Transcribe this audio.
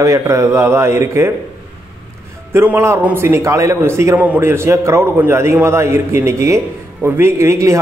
தேவையற்றதாக தான் இருக்குது. திருமலா ரூம்ஸ் இன்னைக்கு காலையில் கொஞ்சம் சீக்கிரமாக முடிஞ்சிருச்சுங்க. க்ரௌடு கொஞ்சம் அதிகமாக தான் இருக்குது இன்றைக்கி. வீக்லி.